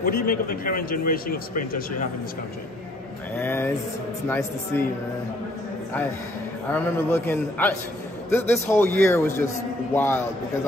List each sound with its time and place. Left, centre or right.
0.0 s a man's voice: left
3.3 s a man's voice: centre
6.7 s a man's voice: centre